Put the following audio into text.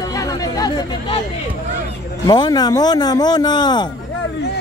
Mona, mona, mona.